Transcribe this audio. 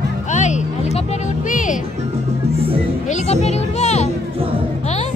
ওই হেলিকপ্টারে উঠবি? হেলিকপ্টারে উঠবা? হ্যাঁ।